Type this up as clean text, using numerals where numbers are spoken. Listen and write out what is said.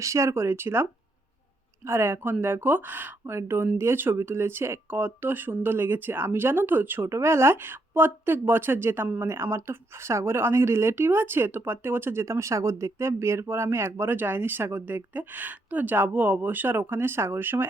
Share করেছিলাম। আর এখন দেখো ড্রোন দিয়ে ছবি তুলেছে, কত সুন্দর লেগেছে। আমি জানো তো ছোটোবেলায় প্রত্যেক বছর যেতাম, মানে আমার তো সাগরে অনেক রিলেটিভ আছে, তো প্রত্যেক বছর যেতাম সাগর দেখতে। বিয়ের পর আমি একবারও যাইনি সাগর দেখতে, তো যাবো অবশ্য। আর ওখানে সাগরের সময়।